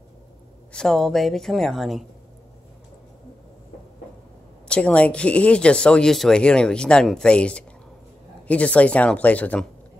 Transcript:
So, baby, come here, honey. Chicken leg, he's just so used to it. He's not even phased. He just lays down and plays with them.